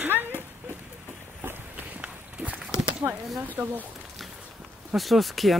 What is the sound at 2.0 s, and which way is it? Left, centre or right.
Run, right.